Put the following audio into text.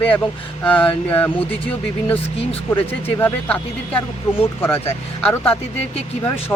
এবং মোদিজিও বিভিন্ন স্কিমস করেছে যেভাবে তাঁতিদেরকে আরও প্রমোট করা যায়, আরও তাঁতিদেরকে কীভাবে।